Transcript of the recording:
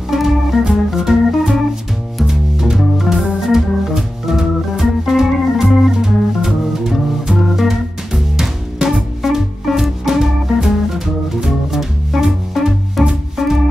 (no speech)